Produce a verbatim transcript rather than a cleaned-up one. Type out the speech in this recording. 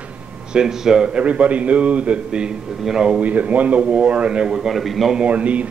Since uh, everybody knew that the, you know, we had won the war and there were going to be no more need.